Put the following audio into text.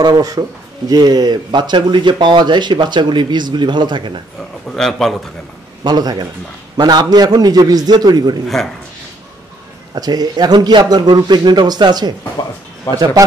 পরামর্শ যে বাচ্চাগুলি যে পাওয়া যায় সেই বাচ্চাগুলি বীজগুলি ভালো থাকে না। ভালো থাকে না। ভালো থাকে না, মানে আপনি এখন নিজে বীজ দিয়ে তৈরি করেন? হ্যাঁ। আচ্ছা, এখন কি আপনার গরু প্রেগনেন্ট অবস্থা আছে? আচ্ছা।